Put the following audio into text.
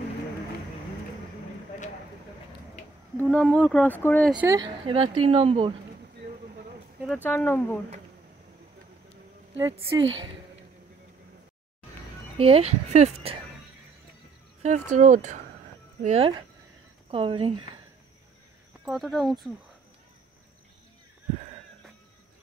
2 নম্বর cross করে এসে এবার 3 নম্বর, এবার 4 নম্বর। Let's see, ये fifth road we are covering. কতটা উঁচু।